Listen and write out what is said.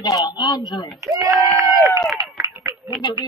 Andres. Number